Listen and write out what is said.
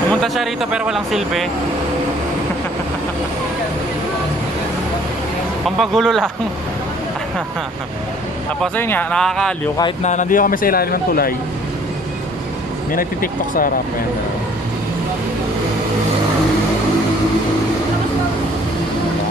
Pumunta siya rito pero walang silbi. Pampagulo lang. Tapos ayun nga, nakakaaliw kahit na nandito kami sa ilalim ng tulay. May nagtitiktok sa harap. Ayan.